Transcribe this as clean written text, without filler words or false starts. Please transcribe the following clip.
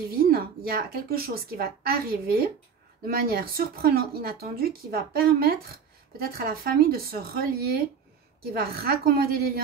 Divine, il y a quelque chose qui va arriver de manière surprenante, inattendue, qui va permettre peut-être à la famille de se relier, qui va raccommoder les liens.